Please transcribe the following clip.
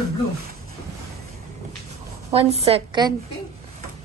Blue. One second.